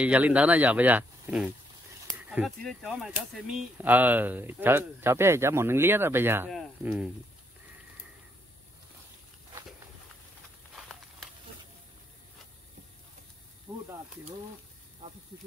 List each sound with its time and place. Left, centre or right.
0.0 s speech: centre
13.7 s snake: centre